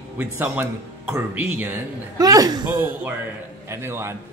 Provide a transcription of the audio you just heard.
With someone Korean, Ho or anyone.